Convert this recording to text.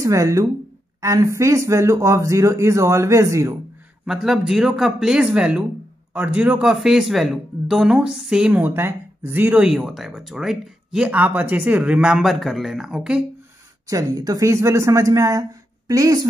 Value and face value of zero is always zero, मतलब zero का place value और zero का face value दोनों सेम होता है, जीरो ही होता है बच्चों, राइट। ये आप अच्छे से रिमेंबर कर लेना, ओके। चलिए, तो फेस वैल्यू समझ में आया। प्लेस।